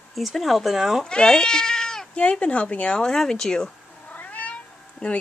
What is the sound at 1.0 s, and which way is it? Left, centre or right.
Speech, centre.